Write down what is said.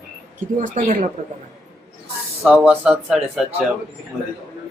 किती वाजता घडला प्रकार? 7:15, 7:30च्या मध्ये.